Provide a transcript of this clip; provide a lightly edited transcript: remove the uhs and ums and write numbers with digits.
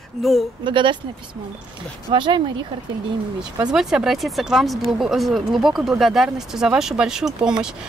Ну, Благодарственное письмо. Да. Уважаемый Рихард Вильгельмович, позвольте обратиться к вам с глубокой благодарностью за вашу большую помощь.